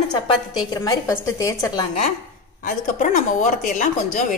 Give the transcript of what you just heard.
சப்பாத்தி தேய்க்கிற மாதிரி ஃபஸ்ட்டு தேய்ச்சிடலாங்க. அதுக்கப்புறம் நம்ம ஓரத்தையெல்லாம் கொஞ்சம்.